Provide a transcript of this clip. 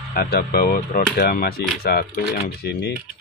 Ada baut roda masih satu yang di sini.